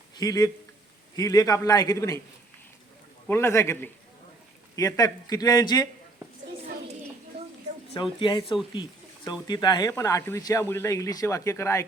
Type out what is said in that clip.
ही लेक आपल्याला ऐकत बी नाही, कोणालाच ऐकत नाही. इयत्ता किती यांची? चौथी आहे, चौथीत आहे, पण आठवीच्या मुलीला इंग्लिशचे वाक्य करा.